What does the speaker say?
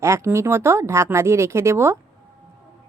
1 minute মতো ঢাকনা দিয়ে রেখে দেব।